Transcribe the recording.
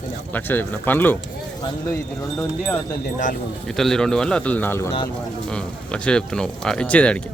లక్ష చెప్పిన. పండ్లు? పండ్లు ఇది రెండు ఉంది, అవతలది నాలుగు ఉంది. ఇతలది రెండు వందలు, అతలది నాలుగు వందలు. నాలుగు వందలు. లక్ష చెప్తున్నావు. ఇచ్చేది ఆడికి?